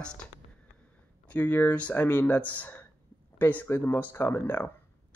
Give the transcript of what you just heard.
Few years, I mean, that's basically the most common now.